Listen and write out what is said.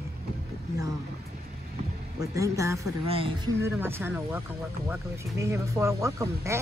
Y'all, well, thank God for the rain. If you're new to my channel, welcome, welcome, welcome. If you've been here before, welcome back.